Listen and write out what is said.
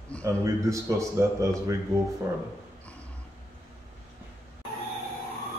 And we discuss that as we go further.